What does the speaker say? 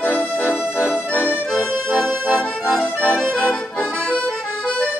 (no speech)